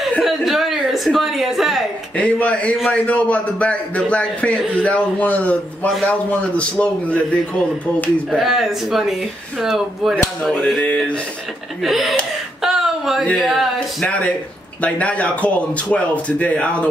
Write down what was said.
The Joyner is funny as heck. Anybody know about the Black Panthers? That was one of the slogans that they called the police back. That is funny. Oh boy, y'all know what it is. You know. Oh my gosh. Now y'all call them 12 today. I don't know.